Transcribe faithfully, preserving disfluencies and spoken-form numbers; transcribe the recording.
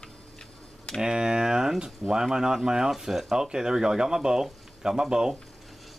And why am I not in my outfit? Okay, there we go. I got my bow. Got my bow.